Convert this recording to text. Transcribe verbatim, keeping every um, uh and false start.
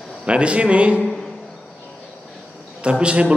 Nah, di sini tapi saya belum.